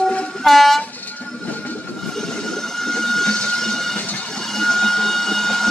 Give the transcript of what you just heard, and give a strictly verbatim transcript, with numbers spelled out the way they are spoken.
(no speech)